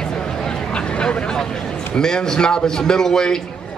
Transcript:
Men's novice middleweight.